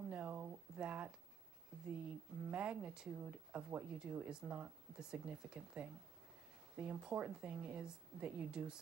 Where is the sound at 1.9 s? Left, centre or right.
Centre.